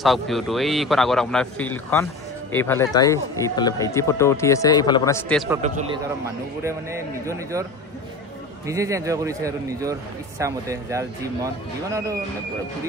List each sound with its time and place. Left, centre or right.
0.0 s a man's voice: centre
6.6 s speech: centre
8.6 s speech: centre